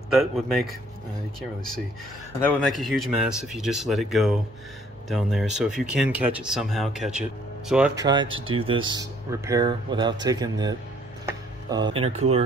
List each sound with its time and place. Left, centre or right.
0.1 s speech: centre
2.4 s speech: centre
8.0 s speech: centre